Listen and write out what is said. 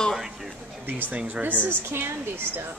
Thank you. These things right here. This is candy stuff.